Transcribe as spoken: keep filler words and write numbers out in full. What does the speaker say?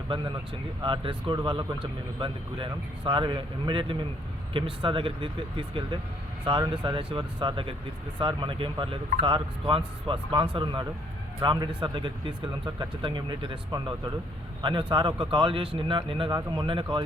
ఇబ్బంది అని వచ్చింది. ఆ డ్రెస్ కోడ్ వల్ల కొంచెం మేము ఇబ్బందికి గురైనాం సార్. ఇమ్మీడియట్లీ మేము కెమిస్ట్ సార్ దగ్గరికి తీసుకు- తీసుకెళ్తే సార్ ఉండి సదాశివ సార్ దగ్గరికి తీసుకెళ్తే, సార్ మనకేం పర్లేదు sir, sponsor sponsor ఉన్నాడు, రామరెడ్డి సార్ దగ్గరికి తీసుకెళ్దాం సార్, ఖచ్చితంగా ఇమ్మీడియట్ రెస్పాండ్ అవుతాడు అని సార్ ఒక కాల్ చేసి నిన్న నిన్న కాక మొన్ననే కాల్.